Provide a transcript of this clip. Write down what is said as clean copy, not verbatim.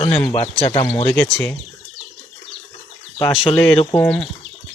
বাচ্চাটা মরে গেছে। তো আসলে এরকম।